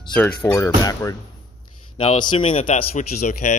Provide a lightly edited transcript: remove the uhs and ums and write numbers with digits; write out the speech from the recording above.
Surge forward or backward. Now, assuming that that switch is okay,